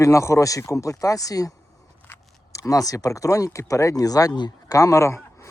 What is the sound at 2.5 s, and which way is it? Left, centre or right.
Speech, left.